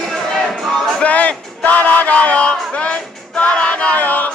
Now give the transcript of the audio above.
Vem, tá na gaiola, vem, tá na gaiola.